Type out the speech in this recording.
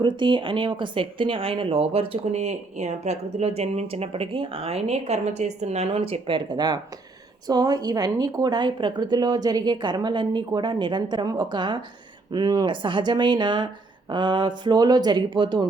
ప్రకృతి అనే ఒక శక్తిని ఆయన లోబరుచుకుని ప్రకృతిలో జన్మించినప్పటికీ ఆయనే కర్మ చేస్తున్నాను అని చెప్పారు కదా. సో ఇవన్నీ కూడా ఈ ప్రకృతిలో జరిగే కర్మలన్నీ కూడా నిరంతరం ఒక సహజమైన ఫ్లోలో జరిగిపోతూ.